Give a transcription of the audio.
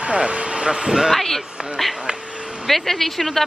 Cara, croissant, croissant. Aí. Vê se a gente não tá